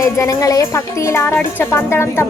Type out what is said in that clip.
ജനങ്ങളെ ഭക്തിയിൽ ആറാടിച്ച പന്തളം.